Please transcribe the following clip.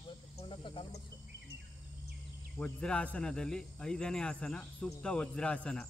ವಜ್ರಾಸನದಲ್ಲಿ ಐದನೇ ಆಸನ ಸುಪ್ತ ವಜ್ರಾಸನ.